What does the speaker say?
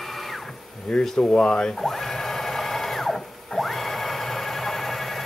Here's the Y.